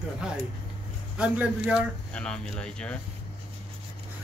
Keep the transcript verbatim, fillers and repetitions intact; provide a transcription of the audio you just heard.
Hi, I'm Glenn Villar. And I'm Elijah.